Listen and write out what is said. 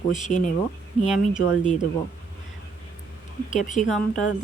কষিয়ে নেব, নিয়ে আমি জল দিয়ে দেবো। ক্যাপসিকামটা।